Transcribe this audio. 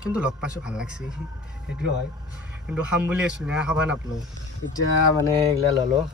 কিন্তু লগ পাইছোঁ, ভাল লাগছে, সেইটো হয়। কিন্তু খাম বুলি আছোঁ না, খাব নাপালোঁ। এতিয়া মানে এইগিলা ল'লোঁ।